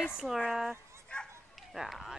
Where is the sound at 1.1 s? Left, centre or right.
Centre.